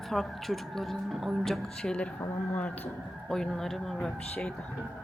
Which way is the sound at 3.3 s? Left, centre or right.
Centre.